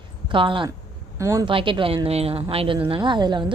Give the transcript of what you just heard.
காளான் 3 பாக்கெட் வாங்கிட்டு வந்திருந்தாங்க. அதில் வந்து.